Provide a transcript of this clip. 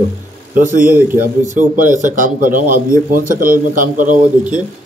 दोस्तों ये देखिए, अब इसके ऊपर ऐसा काम कर रहा हूँ। अब ये कौन सा कलर में काम कर रहा हूँ वो देखिए।